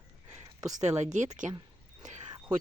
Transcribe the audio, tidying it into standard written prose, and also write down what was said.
Пустила дітки.